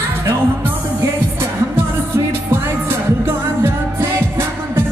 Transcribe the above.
No, I'm not a gangster, I'm not a street fighter หรือก็ Undertaker มันแต่